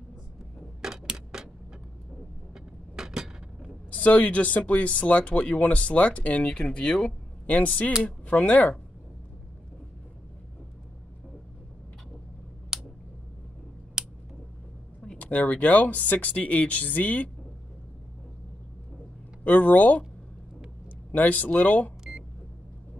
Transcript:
So you just simply select what you want to select and you can view and see from there. There we go, 60HZ. Overall, nice little